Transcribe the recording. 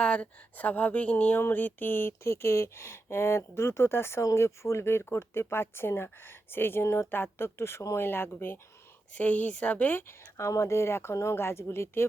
আর স্বাভাবিক নিয়ম রীতি থেকে দ্রুততার সঙ্গে ফুল বের করতে পারছে না, সেই জন্য তার তো একটু সময় লাগবে। সেই হিসাবে আমাদের এখনও গাছগুলিতে।